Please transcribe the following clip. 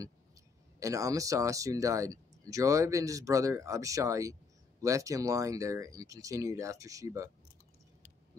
And Amasa soon died. Joab and his brother Abishai left him lying there and continued after Sheba.